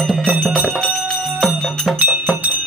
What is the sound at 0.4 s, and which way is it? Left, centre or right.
Bell, centre.